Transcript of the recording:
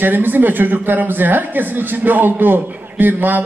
Gençlerimizin ve çocuklarımızın herkesin içinde olduğu bir mavi.